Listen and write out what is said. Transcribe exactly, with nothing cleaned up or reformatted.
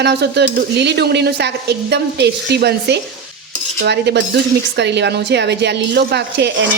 બનાવશો તો લીલી ડુંગળીનું શાક એકદમ ટેસ્ટી બનશે. તો આ રીતે બધું જ મિક્સ કરી લેવાનું છે. હવે જે આ લીલો ભાગ છે એને.